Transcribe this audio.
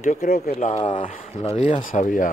Yo creo que la guía sabía.